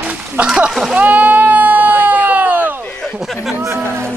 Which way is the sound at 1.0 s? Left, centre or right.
Right.